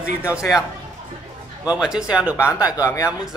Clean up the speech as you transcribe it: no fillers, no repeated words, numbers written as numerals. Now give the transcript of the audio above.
Zin theo xe. Vâng, và chiếc xe được bán tại cửa hàng em mức.